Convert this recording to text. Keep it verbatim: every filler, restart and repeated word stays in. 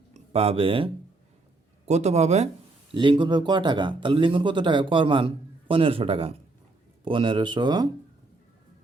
পাবে কত পাবে? লিঙ্কন পাবে ক টাকা? তাহলে লিঙ্কন কত টাকা? কর মান পনেরোশো টাকা, পনেরোশো।